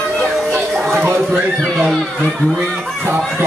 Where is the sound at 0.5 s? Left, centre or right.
Centre.